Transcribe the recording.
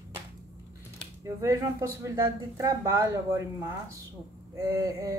Eu vejo uma possibilidade de trabalho agora em março.